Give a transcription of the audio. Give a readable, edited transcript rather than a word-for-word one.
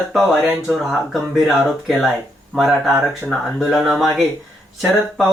पवार यांच्यावर हा गंभीर आरोप केला आहे. मराठा आरक्षण आंदोलनामागे शरद पवार.